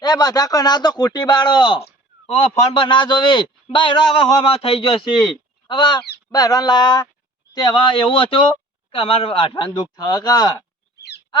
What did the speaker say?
એ બધા કો ના તો કુટી બાળો. ઓ ફોન પર ના જોવી. બાયરો હવે હોમાં થઈ ગયો છે. હવે બાયરો લાયા તે હવે એવું હતું કે અમારે આઠવાન દુઃખ થયો કે.